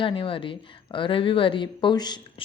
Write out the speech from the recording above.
जानेवारी रविवारी पौष.